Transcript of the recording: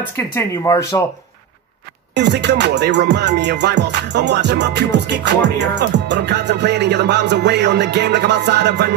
Let's continue, Marshall. Music, the more they remind me of eyeballs. I'm watching my pupils get cornier, but I'm contemplating yelling bombs away on the game like I'm outside of a.